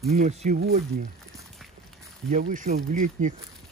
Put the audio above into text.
Но сегодня я вышел в летних